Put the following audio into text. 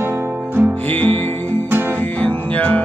Akhirnya.